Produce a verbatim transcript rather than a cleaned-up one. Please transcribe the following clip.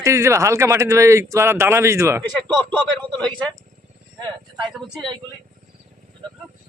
মাটি দিবা, হালকা মাটি দিবা, এই তোমার দানা বীজ দিবা। এসে টপ টপের মতন হয়ে গেছে। হ্যাঁ, তাই তো বলছি এইগুলি।